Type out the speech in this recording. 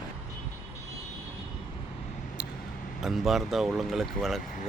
அன்பார்ந்த உள்ளங்களுக்கு வணக்கங்கள்.